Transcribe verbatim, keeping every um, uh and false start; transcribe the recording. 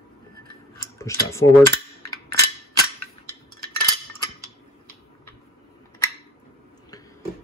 Push that forward.